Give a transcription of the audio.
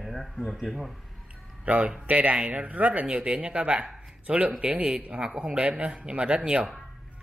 Rất nhiều tiếng luôn. Rồi, cây này nó rất là nhiều tiếng nha các bạn. Số lượng tiếng thì Hoàng cũng không đếm nữa, nhưng mà rất nhiều.